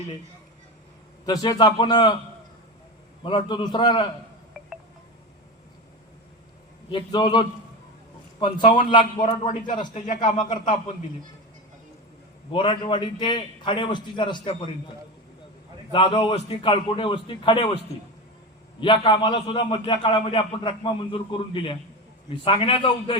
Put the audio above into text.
दिले. तसेच आपण मला वाटतं दुसरा एक जवळजवळ 55 लाख बोराटवाडीच्या रस्त्याच्या कामाकरता आपण दिले. बोराटवाडी ते खाडे वस्तीच्या रस्त्यापर्यंत, जाधव वस्ती, काळकुटे वस्ती, खाडे वस्ती या कामाला सुद्धा मधल्या काळामध्ये आपण रकमा मंजूर करून दिल्या. मी सांगण्याचा उद्देश.